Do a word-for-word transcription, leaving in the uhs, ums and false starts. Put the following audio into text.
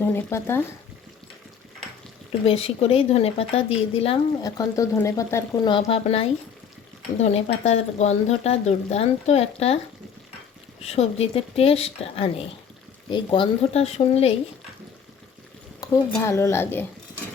ধনে পাতা একটু বেশি করেই ধনে পাতা দিয়ে দিলাম। এখন তো ধনে পাতার কোনো অভাব নাই। ধনে পাতার গন্ধটা দুর্দান্ত একটা সবজিতে টেস্ট আনে। এই গন্ধটা শুনলেই খুব ভালো লাগে।